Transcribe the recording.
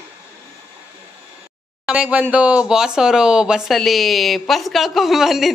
ಮನೆಗೆ ಬಂದು ಬಾಸ್ ಅವರು ಬಸ್ಸಲ್ಲಿ ಪರ್ಸ್ ಕಳ್ಕೊಂಡ್ ಬಂದಿದ್ರು.